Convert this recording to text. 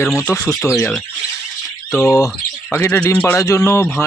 মতো সুস্থ হয়ে যাবে। তো পাখিটা ডিম পাড়ার জন্য।